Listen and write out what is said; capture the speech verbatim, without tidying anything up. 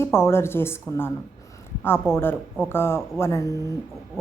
Powder చేసుకున్నాను. ఆ powder ఒక వన్ అండ్.